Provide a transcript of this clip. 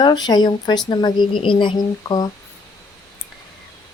Siya yung first na magiging inahin ko.